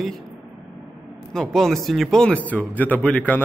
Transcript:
Ну, полностью не полностью, где-то были каналы.